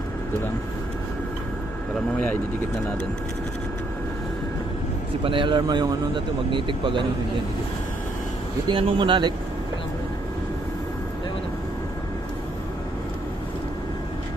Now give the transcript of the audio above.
Ito lang. Para mamaya ididikit na natin. Kasi panay alarma yung ano na to, magnetic pag ano, hindi yan dikit. Itingan mo muna, Alec. Tingnan mo. Tayo na.